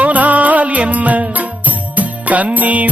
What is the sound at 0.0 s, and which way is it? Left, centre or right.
Music, right.